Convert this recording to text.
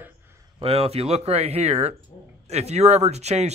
Well, if you look right here, if you were ever to change